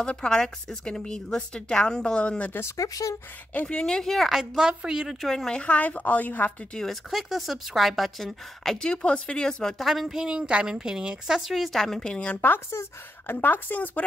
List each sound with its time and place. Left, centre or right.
0.0 s a woman's voice: centre
2.6 s speech: left
3.6 s a woman's voice: centre
4.3 s a woman's voice: centre
5.2 s speech: centre
5.5 s a woman's voice: left
6.9 s speech: centre
8.7 s speech: centre
9.8 s a woman's voice: centre
12.0 s a woman's voice: centre
12.4 s a woman's voice: left